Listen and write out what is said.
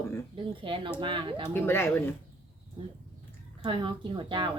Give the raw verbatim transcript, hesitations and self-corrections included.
ดึงแขนออกมาแล้วก็ กินไม่ได้วะเนี่ย เข้าให้เขากินข้าวเจ้า